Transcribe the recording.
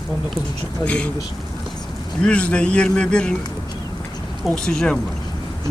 19,5'la 21. %21 oksijen var.